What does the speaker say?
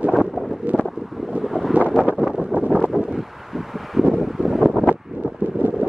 (no speech)